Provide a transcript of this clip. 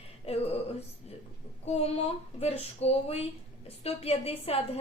Комо вершковий 150.